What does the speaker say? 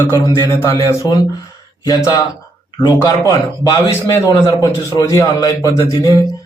करून देण्यात आले असून याचा लोकार्पण 22 मे 2025 रोजी ऑनलाईन पद्धतीने.